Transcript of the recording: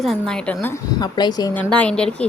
നന്നായിട്ടൊന്ന് അപ്ലൈ ചെയ്യുന്നുണ്ട്. അതിന്റെ ഇടയ്ക്ക്.